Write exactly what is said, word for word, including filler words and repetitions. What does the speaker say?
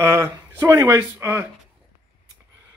Uh, so anyways, uh,